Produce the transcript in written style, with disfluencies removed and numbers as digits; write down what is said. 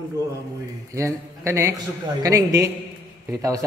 Yan, kani? Kaning D 3,000.